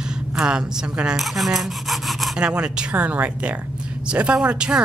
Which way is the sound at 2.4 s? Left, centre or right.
Centre.